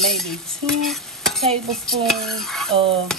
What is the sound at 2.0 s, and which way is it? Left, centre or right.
Dishes, centre.